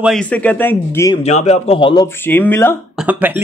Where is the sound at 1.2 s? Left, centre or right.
Left.